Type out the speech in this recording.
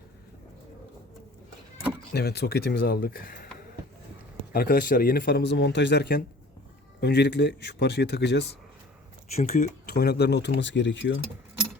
Evet, soketimizi aldık. Arkadaşlar, yeni farımızı montajlarken öncelikle şu parçayı takacağız. Çünkü toynaklarına oturması gerekiyor.